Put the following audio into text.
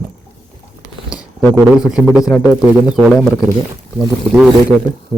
അപ്പോൾ കൂടുതൽ phishing വീഡിയോസിനായിട്ട് page ഒന്ന് ഫോളോ ചെയ്യാൻ മറക്കരുത്. അപ്പോൾ നമുക്ക് പുതിയ വീഡിയോ ആയിട്ട്.